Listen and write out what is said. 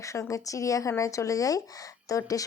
একসঙ্গে চিড়িয়াখানায় চলে যাই। তো।